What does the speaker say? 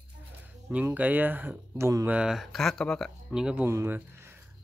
Những cái vùng khác các bác ạ, những cái vùng.